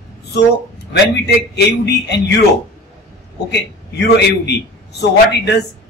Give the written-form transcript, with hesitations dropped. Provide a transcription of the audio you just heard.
So when we take AUD and Euro, okay, Euro AUD, so what it does?